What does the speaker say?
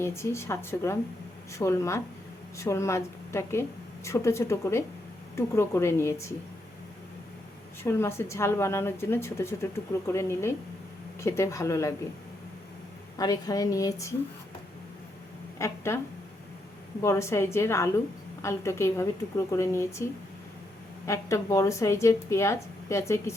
নিয়েছি 700 গ্রাম শোল মাছ। শোল মাছটাকে ছোট ছোট করে টুকরো করে নিয়েছি। শোল মাছের ঝাল বানানোর জন্য ছোট ছোট টুকরো করে নিলেই খেতে ভালো লাগে। আর এখানে নিয়েছি একটা বড় সাইজের আলু, আলুটাকে এইভাবে টুকরো করে নিয়েছি। একটা বড় সাইজের পেঁয়াজ, পেঁয়াজের কিছু।